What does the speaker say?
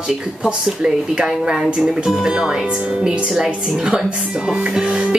Could possibly be going round in the middle of the night mutilating livestock.